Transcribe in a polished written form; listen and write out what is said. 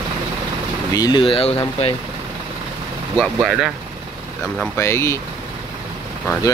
Bila tak tahu sampai. Buat-buat dah. Tak sampai lagi. Ha, tu.